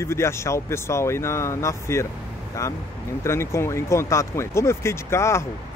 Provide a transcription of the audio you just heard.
De achar o pessoal aí na feira, tá? Entrando em contato com ele. Como eu fiquei de carro,